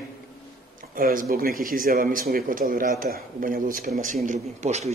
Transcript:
Zbog nekih izjava mi smo uvijek otvarali vrata u Banja Luci prema svim drugim, poštujući.